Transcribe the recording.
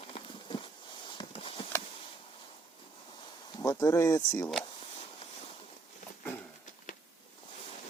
Батарея ціла.